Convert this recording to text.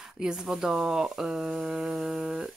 Jest.